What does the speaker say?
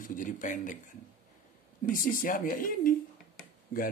Jadi pendek kan. Ini sih siapa ya ini? Gak.